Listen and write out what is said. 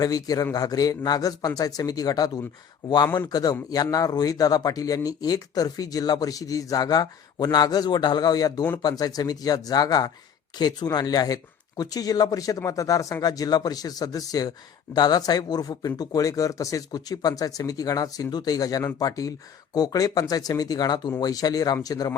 रवी किरण घागरे, नागज पंचायत समिती गटातून वामन कदम यांना रोहितदादा पाटील यांनी एकतर्फी जिल्हा परिषदेची जागा व नागज व ढालगाव या दोन पंचायत समितीच्या जागा खेचून आणल्या आहेत. कुच्ची जिल्हा परिषद मतदारसंघात जिल्हा परिषद सदस्य दादासाहेब उर्फ पिंटू कोळेकर तसेच कुच्ची पंचायत समिती गणात सिंधुताई गजानन पाटील, कोकळे पंचायत समिती गणातून वैशाली रामचंद्र.